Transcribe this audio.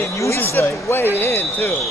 Use his leg. Way in, too.